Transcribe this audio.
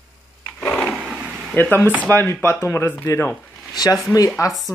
Это мы с вами потом разберем. Сейчас мы